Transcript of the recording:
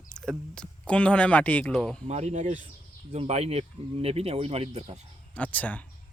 কোন ধরনের মাটি এগুলো? মাটি নাগে যখন বাড়ি নেপি না, ওই মাটির দরকার। আচ্ছা।